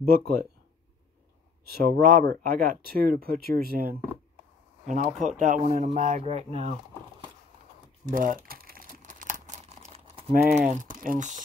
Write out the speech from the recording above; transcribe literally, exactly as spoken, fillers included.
Booklet. So Robert, I got two to put yours in, and I'll put that one in a mag right now. But man, in